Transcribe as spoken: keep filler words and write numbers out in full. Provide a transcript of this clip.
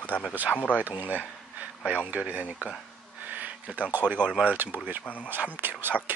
그 다음에 그 사무라이 동네가 연결이 되니까 일단 거리가 얼마나 될지 모르겠지만 삼 킬로미터, 사 킬로미터.